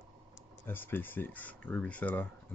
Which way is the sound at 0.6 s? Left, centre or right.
Centre.